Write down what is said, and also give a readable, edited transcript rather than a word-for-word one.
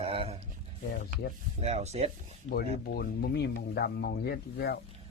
แล้วเสร็จ แล้วเสร็จ บริบูรณ์บ่มีหม่องดำหม่องเฮ็ดอีกแล้ว